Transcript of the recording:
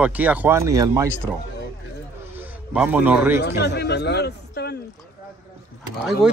Aquí a Juan y al maestro. Vámonos, Ricky. Ay, güey.